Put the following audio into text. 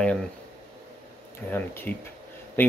and keep things.